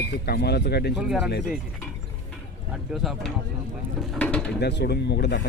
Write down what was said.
तू कामाला तर काय टेन्शन फुल गॅरंटी नसेल. द्यायची. 8 दिवस आपण आपलं पैसे. एकदा सोडून मोकळं दाखवा.